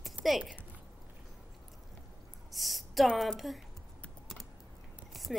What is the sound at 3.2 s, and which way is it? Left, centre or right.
Speech, centre.